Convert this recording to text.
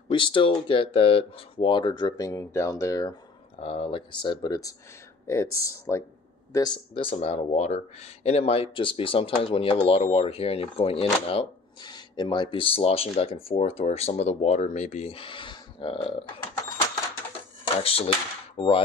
We still get that water dripping down there, like I said, but it's like this amount of water. And it might just be sometimes when you have a lot of water here and you're going in and out, it might be sloshing back and forth, or some of the water may be actually rising.